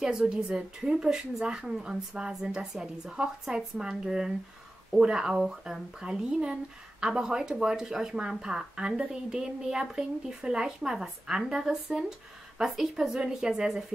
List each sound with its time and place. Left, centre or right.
0.0 s a woman's voice: centre